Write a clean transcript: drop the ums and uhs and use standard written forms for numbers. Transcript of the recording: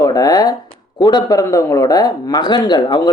கூட பிறந்தவங்களோட மகன்கள் அவங்க.